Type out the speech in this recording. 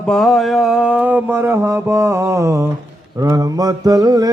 ইয়া মারহাবা রহমতাল।